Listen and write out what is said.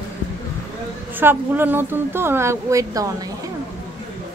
সবগুলো নতুন তো, ওয়েট দেওয়া নাই। হ্যাঁ।